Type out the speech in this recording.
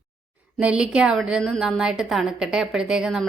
നെല്ലിക്ക അവിടെ നിന്ന് നന്നായിട്ട് തണുക്കട്ടെ. അപ്പോഴത്തേക്ക് നമ്മൾ